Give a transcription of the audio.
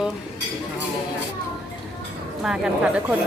มากันค่ะทุกคน